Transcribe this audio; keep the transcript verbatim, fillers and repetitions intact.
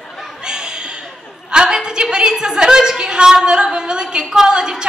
А ви тоді беріться за ручки, гарно робимо велике коло, дівчата.